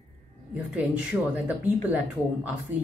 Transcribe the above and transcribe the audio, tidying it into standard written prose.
You have to ensure that the people at home are feeling